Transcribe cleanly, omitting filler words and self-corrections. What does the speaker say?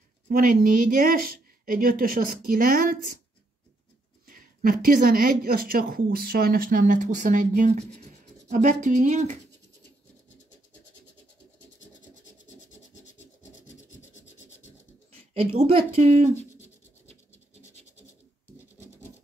Van egy 4-es, egy 5-ös az 9, meg 11, az csak 20, sajnos nem lett 21-ünk. A betűink egy U betű,